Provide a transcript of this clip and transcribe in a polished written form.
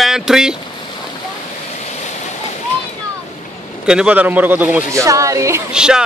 Entry. Che nipote non mi ricordo come si chiama. Shari.